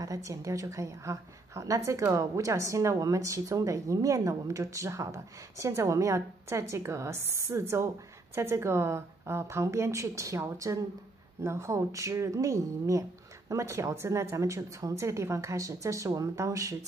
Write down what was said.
把它剪掉就可以哈。好，那这个五角星呢，我们其中的一面呢，我们就织好了。现在我们要在这个四周，在这个旁边去挑针，然后织另一面。那么挑针呢，咱们就从这个地方开始，这是我们当时。